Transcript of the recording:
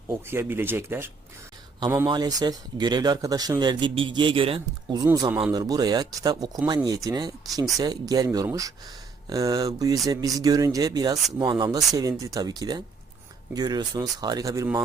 Okuyabilecekler. Ama maalesef görevli arkadaşın verdiği bilgiye göre uzun zamandır buraya kitap okuma niyetine kimse gelmiyormuş. Bu yüzden bizi görünce biraz bu anlamda sevindi tabii ki de. Görüyorsunuz, harika bir